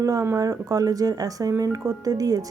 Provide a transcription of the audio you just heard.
আমার কলেজের অ্যাসাইনমেন্ট করতে দিয়েছে।